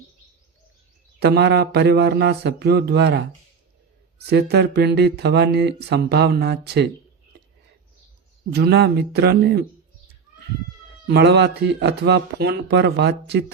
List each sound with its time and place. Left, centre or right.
1.2 s speech: right
4.3 s speech: right
8.4 s speech: right
11.0 s speech: right